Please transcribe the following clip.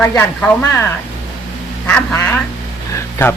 ว่าย่านเขามาถามหา ครับ